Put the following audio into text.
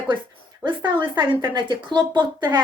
Якось листав, листав в інтернеті, Клопотенко.